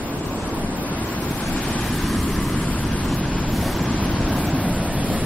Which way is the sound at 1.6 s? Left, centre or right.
Centre.